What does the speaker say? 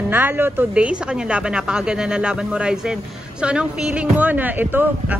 Nanalo today sa kanyang laban. Napakaganda na laban mo, Ryzen. So anong feeling mo na ito,